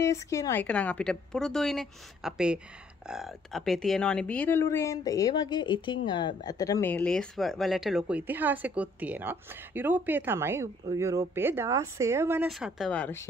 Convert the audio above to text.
ලේස් කියනවා. ඒක නම් අපිට පුරුදුයිනේ. අපේ තියෙනවානේ බීරළු රේන්ද ඒ වගේ. ඉතින් ඇත්තට මේ ලේස් වලට ලොකු ඉතිහාසයකුත් තියෙනවා. යුරෝපයේ තමයි, යුරෝපයේ 16 වන ශතවර්ෂයේ.